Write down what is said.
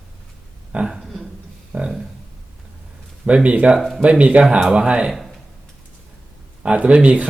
อ่ะ ไม่มีก็หามาให้ อาจจะไม่มี